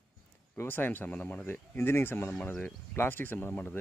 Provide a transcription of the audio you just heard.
விவசாயம் சம்மந்தமானது, engineering சம்மந்தமானது, plastic சம்மந்தமானது.